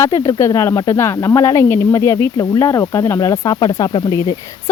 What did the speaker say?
காத்துட்டு இருக்கிறதுனால மட்டும்தான் நம்மளால் இங்கே நிம்மதியாக வீட்டில் உள்ளார உட்காந்து நம்மளால் சாப்பாடு சாப்பிட முடியுது.